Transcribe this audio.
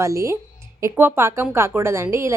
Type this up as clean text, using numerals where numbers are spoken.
ఎక్కువ పాకం కాకూడదండి. ఇలా.